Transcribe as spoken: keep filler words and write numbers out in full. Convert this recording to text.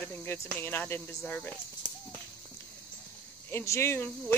Had been good to me, and I didn't deserve it. In June, we